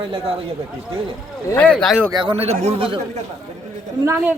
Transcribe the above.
আচ্ছা, যাই হোক, এখন এটা ভুল বুঝে। তুমি না নিয়ে।